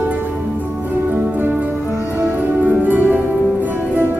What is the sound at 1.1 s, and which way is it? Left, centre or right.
Music, right.